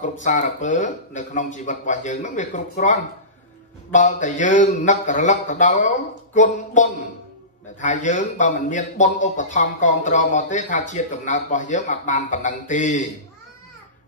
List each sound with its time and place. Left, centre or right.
0.0 s speech: left